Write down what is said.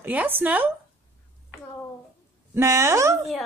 Yes, no? No. No?